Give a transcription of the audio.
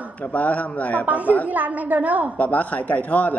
ป๊าป๊าทำอะไร ป๊าป๊าอยู่ที่ร้านแมคโดนัลล์ ป๊าป๊าขายไก่ทอดเหรอ?